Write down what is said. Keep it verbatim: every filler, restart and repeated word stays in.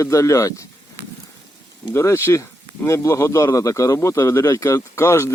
Видалять. До речі, неблагодарна така робота, видалять кожен.